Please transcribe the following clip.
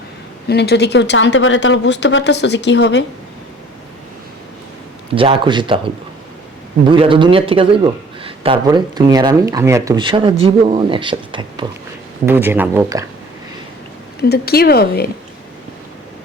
মানে যদি কেউ জানতে পারে তাহলে বুঝতে পারতেছো যে কি হবে? যা খুশি তা হইব। বুইরা তো দুনিয়ার থেকে যাইব, তারপরে তুমি আর আমি, আমি আর তুমি সারা জীবন একসাথে থাকবো। বুঝে না বোকা। কিন্তু কিভাবে?